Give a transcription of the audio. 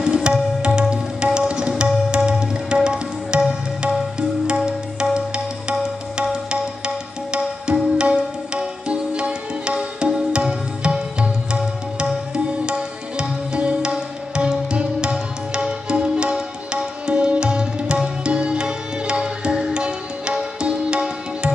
(no speech)